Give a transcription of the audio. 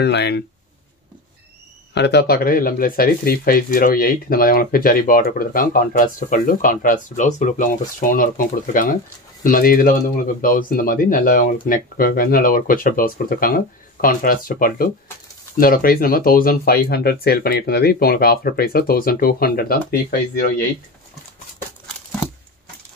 9. அடுத்தா பார்க்குறது இளம்பிள்ளை சாரி 3508. இந்த மாதிரி உங்களுக்கு ஜரி பார்டர் கொடுத்துருக்காங்க. கான்ட்ராஸ்ட் பல்லு, கான்ட்ராஸ்ட் ப்ளவுஸ், உள்ளுக்குள்ள உங்களுக்கு ஸ்டோன் ஒர்க்கும் கொடுத்துருக்காங்க. இந்த மாதிரி இதில் வந்து உங்களுக்கு ப்ளவுஸ் இந்த மாதிரி நல்லா உங்களுக்கு நெக் வந்து நல்லா ஒர்க் வச்ச ப்ளவுஸ் கொடுத்துருக்காங்க. கான்ட்ராஸ்ட் பல்லு. இதோட ப்ரைஸ் நம்ம 1500 சேல் பண்ணிட்டு இருந்தது. இப்போ உங்களுக்கு ஆஃபர் ப்ரைஸில் 1200 தான். 3508.